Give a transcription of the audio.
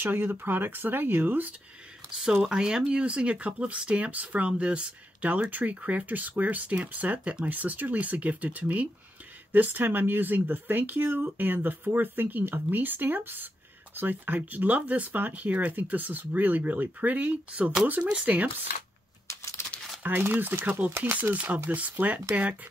Show you the products that I used. So I am using a couple of stamps from this Dollar Tree Crafter's Square stamp set that my sister Lisa gifted to me. This time I'm using the Thank You and the For Thinking of Me stamps. So I love this font here. I think this is really, really pretty. So those are my stamps. I used a couple of pieces of this flat back.